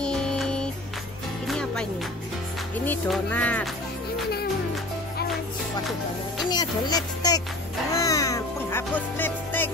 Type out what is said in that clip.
Ini apa ini? Ini donat. Waduh, banyak. Ini ada lipstick. Nah, penghapus lipstick.